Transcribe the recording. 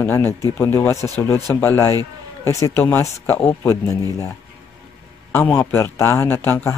Nagtipon liwat sa sulod sang balay, kag si Tomas kaupod na nila. Ang mga puwertahan natrangkahan.